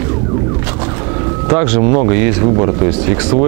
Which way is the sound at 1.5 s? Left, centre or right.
Centre.